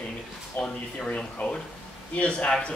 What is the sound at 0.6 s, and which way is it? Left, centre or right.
Speech, centre.